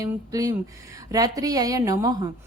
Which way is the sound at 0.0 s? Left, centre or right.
Centre.